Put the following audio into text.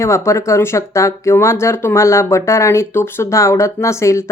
वापर करू शकता किंवा जर तुम्हाला बटर आणि तूपसुद्धा आवडत नसेल.